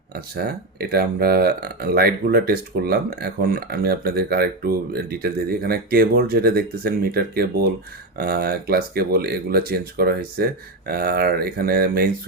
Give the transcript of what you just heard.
আচ্ছা, এটা আমরা লাইটগুলো টেস্ট করলাম। এখন আমি আপনাদেরকে আরেকটু ডিটেল দিয়ে দিই। এখানে কেবল যেটা দেখতেছেন, মিটার কেবল, ক্লাস কেবল, এগুলো চেঞ্জ করা হয়েছে। আর এখানে মেইন